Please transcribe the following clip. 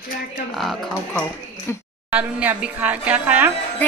खाओ खाओ। अरुण ने अभी खाया, क्या खाया?